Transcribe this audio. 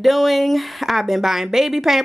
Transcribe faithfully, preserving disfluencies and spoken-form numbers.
Doing. I've been buying baby pampers.